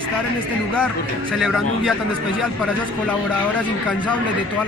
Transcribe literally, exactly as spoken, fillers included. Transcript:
Estar en este lugar celebrando un día tan especial para esas colaboradoras incansables de toda la